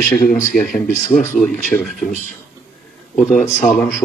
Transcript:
Teşekkür etmesi gereken birisi varsa o da ilçe müftümüz. O da sağlamış.